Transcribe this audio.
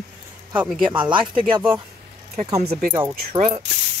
Help me get my life together. Here comes a big old truck.